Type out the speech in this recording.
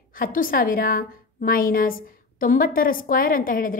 10,000 minus 90ರ square ಅಂತ ಹೇಳಿದರೆ.